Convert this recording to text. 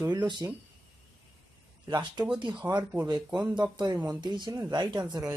জৈল সিং। রাষ্ট্রপতি হওয়ার পূর্বে কোন দপ্তরের মন্ত্রী ছিলেন? রাইট আনসার হয়ে